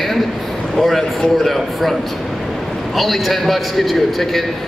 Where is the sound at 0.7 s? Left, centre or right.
Centre.